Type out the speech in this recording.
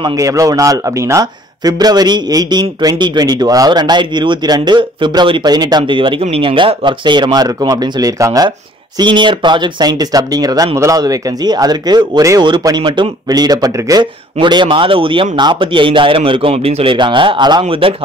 அங்கே எவ்வளவு நாள் அப்படின்னா February 18, 2022, அதாவது 2022 பிப்ரவரி 18ஆம் தேதி வரைக்கும் நீங்க அங்க ஒர்க் செய்யற மாதிரி இருக்கும் அப்படின்னு சொல்லியிருக்காங்க. Senior project scientist அப்படிங்கிறதான் முதலாவது வேகன்சி. அதற்கு ஒரே ஒரு பணி மட்டும் வெளியிடப்பட்டிருக்கு. உங்களுடைய மாத ஊதியம் 45,000 இருக்கும் அப்படின்னு சொல்லியிருக்காங்க. Along with that.